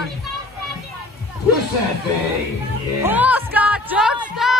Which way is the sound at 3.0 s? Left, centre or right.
Centre.